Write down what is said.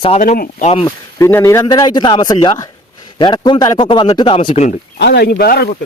സാധനം പിന്നെ നിരന്തരമായിട്ട് താമസമില്ല, ഇടക്കും തലക്കൊക്കെ വന്നിട്ട് താമസിക്കുന്നുണ്ട്. അത് കഴിഞ്ഞ് വേറെ.